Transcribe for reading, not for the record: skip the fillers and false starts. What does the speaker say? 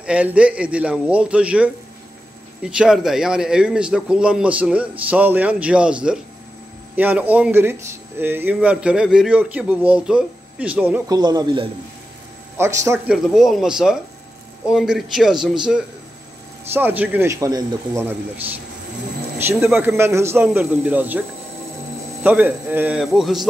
Elde edilen voltajı içeride, yani evimizde kullanmasını sağlayan cihazdır. Yani on grid invertöre veriyor ki bu voltu biz de onu kullanabilelim. Aksi takdirde bu olmasa on grid cihazımızı sadece güneş panelinde kullanabiliriz. Şimdi bakın, ben hızlandırdım birazcık. Tabii bu hızlı.